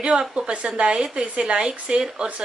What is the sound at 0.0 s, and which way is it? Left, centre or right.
A woman's voice, centre.